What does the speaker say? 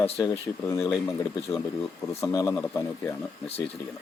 രാഷ്ട്രീയ കക്ഷി പ്രതിനിധികളെയും പങ്കെടുപ്പിച്ചുകൊണ്ടൊരു പൊതുസമ്മേളനം നടത്താനൊക്കെയാണ് നിശ്ചയിച്ചിരിക്കുന്നത്.